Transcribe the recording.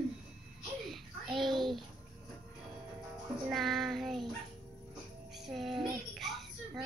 8, 9, 6.